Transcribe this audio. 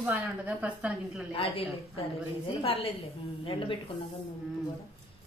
బాగానే ఉండదు ప్రస్తుతానికి ఇంట్లో లేదు. అదేలే, సరే పర్లేదులే, ఎండబెట్టుకున్నాం కదా నువ్వు కూడా.